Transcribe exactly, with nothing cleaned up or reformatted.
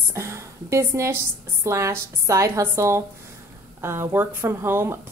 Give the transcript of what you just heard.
Business slash side hustle, uh, work from home.